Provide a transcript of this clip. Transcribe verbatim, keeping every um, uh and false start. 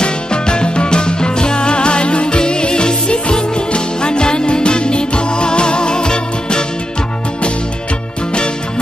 යාළුවේ සිතින් අඬන්න එපා.